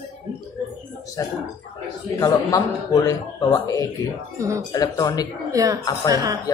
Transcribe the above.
Saya tuh kalau Mam boleh bawa EEG, elektronik apa ya?